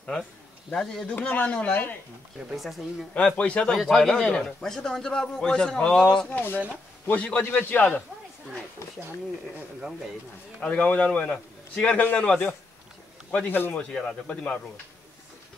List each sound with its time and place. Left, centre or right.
0.7 s speech: centre
1.1 s a man's voice: left
2.5 s speech: centre
3.2 s a man's voice: left
3.7 s a man's voice: centre
6.3 s a man's voice: left
10.6 s a man's voice: left
13.5 s a man's voice: left
13.7 s a man's voice: centre